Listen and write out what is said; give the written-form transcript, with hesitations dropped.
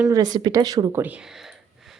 রেসিপিটা শুরু করি।